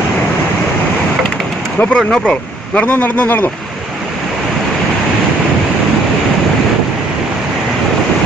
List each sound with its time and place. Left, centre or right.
1.8 s speech: centre